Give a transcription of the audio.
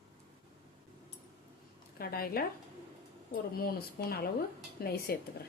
கடாயில் ஒரு 3 ஸ்பூன் அளவு நெய் சேர்த்துக்கிறேன்.